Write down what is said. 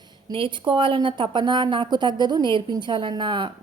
నేర్చుకోవాలన్న తపన నాకు తగ్గదు, నేర్పించాలన్న.